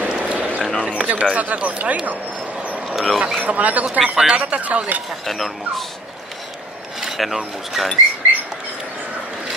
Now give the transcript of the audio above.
Enormous, guys. ¿Te gusta otra cosa, hijo? Look. Como no te gusta la patata, te has echado de esta. Enormous. Enormous, guys.